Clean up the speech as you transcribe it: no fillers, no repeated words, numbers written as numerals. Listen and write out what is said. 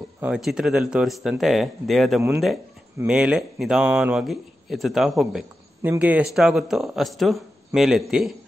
ಚಿತ್ರದಲ್ಲಿ ತೋರಿಸಿದಂತೆ ದೇಹದ ಮುಂದೆ ಮೇಲೆ ನಿಧಾನವಾಗಿ ಎತ್ತುತ್ತಾ ಹೋಗಬೇಕು. ನಿಮಗೆ ಎಷ್ಟಾಗುತ್ತೋ ಅಷ್ಟು ಮೇಲೆತ್ತಿ.